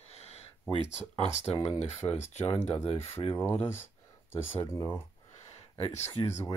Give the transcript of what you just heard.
We asked them when they first joined, are they freeloaders? They said no. Excuse the way.